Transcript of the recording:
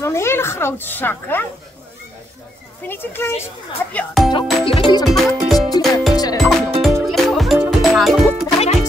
Wel een hele grote zak, hè? Vind je niet een klein... Heb je... Zo, hier.